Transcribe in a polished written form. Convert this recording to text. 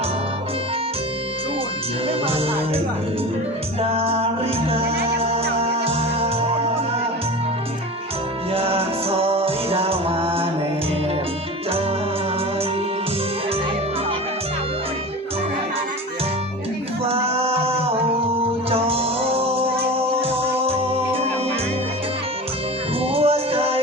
เย้ยดาริกา อยากสอยดาวมาแนบใจ เฝ้า จอง หัวใจ